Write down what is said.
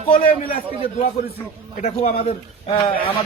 সকলে মিলে আজকে যে দোয়া করেছি, এটা খুব আমাদের।